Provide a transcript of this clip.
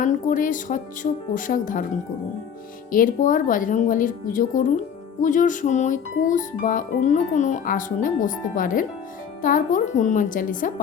স্নান করে স্বচ্ছ পোশাক ধারণ করুন। এরপর বজরংবলীর পুজো করুন। পুজোর সময় কুশ বা অন্য কোনো আসনে বসতে পারেন। তারপর হনুমান চালিসা।